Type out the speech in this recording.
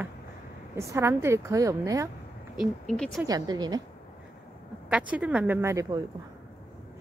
사람들이 거의 없네요. 인기척이 안 들리네. 까치들만 몇 마리 보이고.